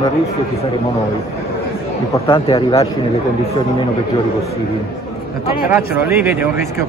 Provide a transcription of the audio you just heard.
A rischio ci saremo noi. L'importante è arrivarci nelle condizioni meno peggiori possibili. Dottor Caracciolo, lei vede un rischio